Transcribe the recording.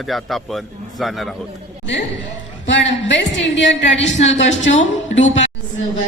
आता आपण जाणार आहोत. पण best Indian traditional costume Rupa.